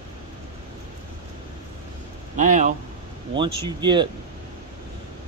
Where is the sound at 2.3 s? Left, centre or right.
Right.